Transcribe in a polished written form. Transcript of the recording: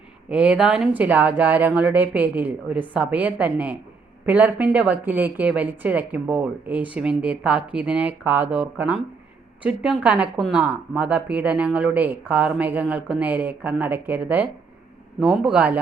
ഏതാനും ചില ആചാരങ്ങളുടെ പേരിൽ ഒരു സഭയെ തന്നെ പിളർപ്പിന്റെ വക്കിലേക്ക് വലിച്ചിഴയ്ക്കുമ്പോൾ യേശുവിന്റെ താക്കീതിന് കാതോർക്കണം. ചുറ്റും കനക്കുന്ന മതപീഡനങ്ങളുടെ കാർമേഘങ്ങൾക്കു നേരെ കണ്ണടയ്ക്കരുത്. നോമ്പുകാലം.